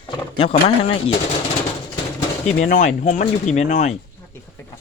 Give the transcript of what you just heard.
ยับเข้ามาทางในอีก พี่เมียน้อย ฮ่มมันอยู่พี่เมียน้อย ติดเข้าไป